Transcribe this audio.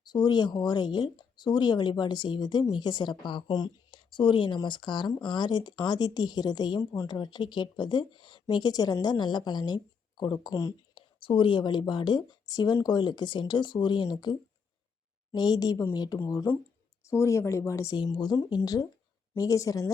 சூரிய ஹோரையில் சூரிய வழிபாடு செய்வது மிக சிறப்பாகும். சூரிய நமஸ்காரம், ஆதித்ய ஹிருதயம் போன்றவற்றை கேட்பது மிகச்சிறந்த நல்ல பலனை கொடுக்கும். சூரிய வழிபாடு, சிவன் கோயிலுக்கு சென்று சூரியனுக்கு நெய் தீபம் ஏற்றும் போதும் சூரிய வழிபாடு செய்யும் போதும் இன்று மிகச்சிறந்த.